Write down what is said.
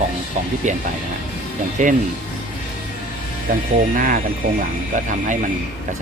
ของที่เปลี่ยนไปนะฮะอย่างเช่น กันโคลงหน้ากันโคลงหลังก็ทำให้มันกระ